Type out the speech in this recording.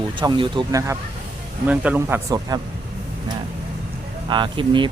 ช่อง YouTube นะครับ เมืองตะลุงผักสดครับ นะ คลิปนี้